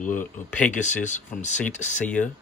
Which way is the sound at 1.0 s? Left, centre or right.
Centre.